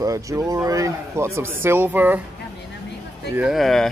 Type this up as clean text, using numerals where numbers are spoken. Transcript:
Jewelry, lots of silver. Yeah.